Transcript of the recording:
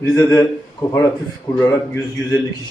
Rize'de kooperatif kurarak 100-150 kişi.